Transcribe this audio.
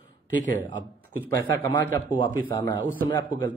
ठीक है, अब कुछ पैसा कमा के आपको वापस आना है, उस समय आपको गलती।